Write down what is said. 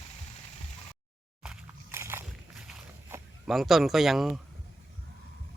บางต้นก็ยัง